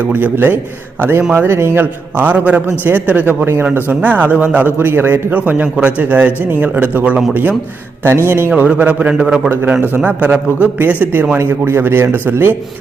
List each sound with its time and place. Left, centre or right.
0.1 s a man's voice: right
8.0 s a man's voice: right; by 9.2 s centre
9.2 s a man's voice: centre
9.5 s a man's voice: right